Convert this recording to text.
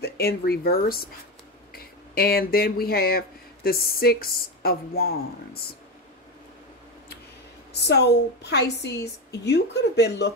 In reverse. And then we have the Six of Wands. So, Pisces, you could have been looking.